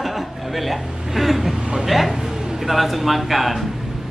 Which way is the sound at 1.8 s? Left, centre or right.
Centre.